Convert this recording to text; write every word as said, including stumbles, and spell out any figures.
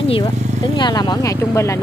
Nhiều á, tính ra là mỗi ngày trung bình là.